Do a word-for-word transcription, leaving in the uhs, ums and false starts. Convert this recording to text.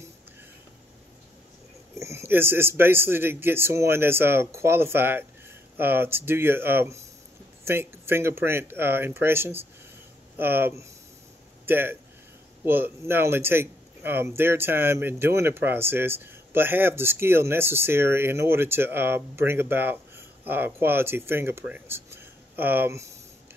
It's, it's basically to get someone that's uh, qualified uh, to do your um, fin- fingerprint uh, impressions um, that will not only take um, their time in doing the process, but have the skill necessary in order to uh, bring about uh, quality fingerprints. Um,